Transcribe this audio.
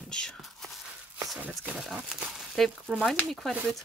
So let's get that out. They reminded me quite a bit.